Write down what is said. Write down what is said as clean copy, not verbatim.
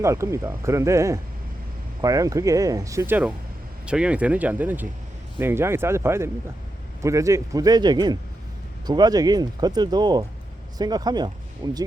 생각할 겁니다. 그런데 과연 그게 실제로 적용이 되는지 안 되는지 냉정하게 따져봐야 됩니다. 부대적인 부가적인 것들도 생각하며 움직여.